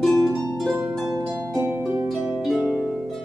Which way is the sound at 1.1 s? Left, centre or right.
Right.